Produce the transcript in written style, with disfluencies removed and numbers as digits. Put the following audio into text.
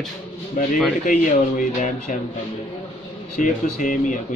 बस रेट का ही है और वही रैम शैम कम है, शेप तो सेम ही है। कोई।